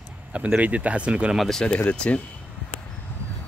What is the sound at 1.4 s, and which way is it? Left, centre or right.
Speech, centre.